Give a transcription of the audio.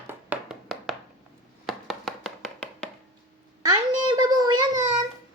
Anne, baba uyanın.